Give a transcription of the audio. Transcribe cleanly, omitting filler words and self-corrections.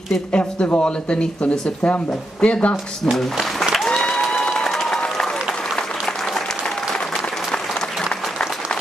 Efter valet den 19 september. Det är dags nu.